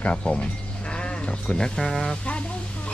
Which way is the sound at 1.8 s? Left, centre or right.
Centre.